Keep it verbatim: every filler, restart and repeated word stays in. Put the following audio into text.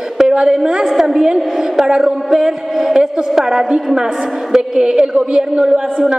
Pero además también para romper estos paradigmas de que el gobierno lo hace una